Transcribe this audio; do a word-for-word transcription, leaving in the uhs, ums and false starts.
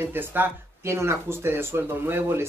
Está, tiene un ajuste de sueldo nuevo, le